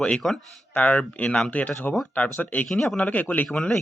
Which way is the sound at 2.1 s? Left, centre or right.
Left.